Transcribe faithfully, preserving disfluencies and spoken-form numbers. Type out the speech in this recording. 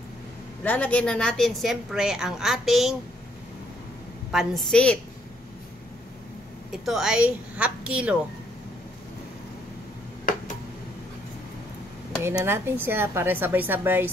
Lalagay na natin siyempre ang ating pansit. Ito ay half kilo. Lagay na natin siya para sabay-sabay.